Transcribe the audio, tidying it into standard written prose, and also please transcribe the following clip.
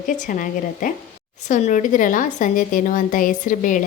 ಚೆನ್ನಾಗಿರುತ್ತೆ. ಸೊ ನೋಡಿದ್ರಲ್ಲ, ಸಂಜೆ ತಿನ್ನುವಂಥ ಹೆಸರು ಬೇಳೆ.